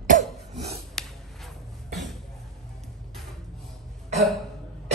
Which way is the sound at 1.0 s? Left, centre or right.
Centre.